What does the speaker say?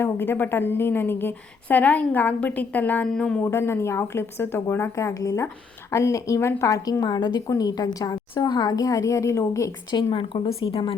ಹೋಗಿದೆ. ಬಟ್ ಅಲ್ಲಿ ನನಗೆ ಸರ ಹಿಂಗೆ ಆಗ್ಬಿಟ್ಟಿತ್ತಲ್ಲ ಅನ್ನೋ ಮೂಡಲ್ಲಿ ನಾನು ಯಾವ ಕ್ಲಿಪ್ಸು ತೊಗೊಳಕ್ಕೆ ಆಗಲಿಲ್ಲ. ಅಲ್ಲಿ ಈವನ್ ಪಾರ್ಕಿಂಗ್ ಮಾಡೋದಕ್ಕೂ ನೀಟಾಗಿ ಜಾಗ. ಸೊ ಹಾಗೆ ಹರಿಹರಿಲಿ ಹೋಗಿ ಎಕ್ಸ್ಚೇಂಜ್ ಮಾಡಿಕೊಂಡು ಸೀದಾ ಮನೆ.